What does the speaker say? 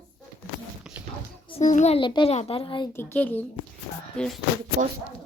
Sizlerle beraber haydi gelin bir sürü post.